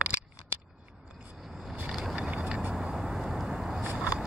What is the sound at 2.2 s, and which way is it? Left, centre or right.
Vehicle, centre.